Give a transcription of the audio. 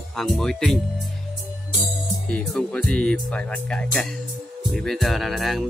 Hàng mới tinh thì không có gì phải bàn cãi cả. Vì bây giờ là đang.